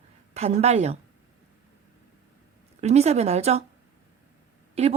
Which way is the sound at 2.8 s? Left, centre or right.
Right.